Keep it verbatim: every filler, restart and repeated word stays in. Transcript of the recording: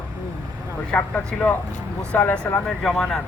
ওই সাপটা ছিল মুসা আলাইহিস সালামের জমানার।